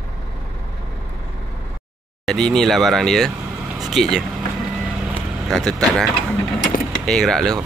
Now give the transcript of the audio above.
Jadi inilah barang dia. Sikit je. Catatan lah. Gerak lu.